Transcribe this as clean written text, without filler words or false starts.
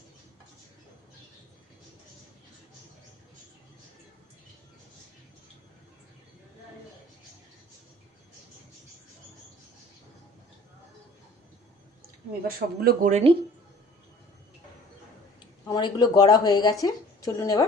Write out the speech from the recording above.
আমি এবার সবগুলো গড়ে নিই। আমার এগুলো গড়া হয়ে গেছে। চলুন এবার।